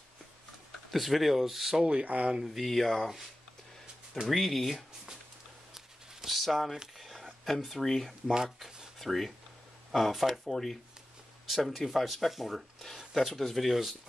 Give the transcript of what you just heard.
This video is solely on the Reedy Sonic M3 Mach 3 540 17.5 spec motor. That's what this video is.